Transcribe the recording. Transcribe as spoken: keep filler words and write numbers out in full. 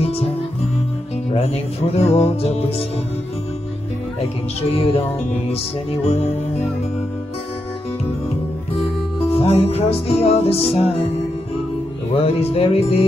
Running through the roads of Whistler, making sure you don't miss anywhere. Fly across the other side, the world is very big.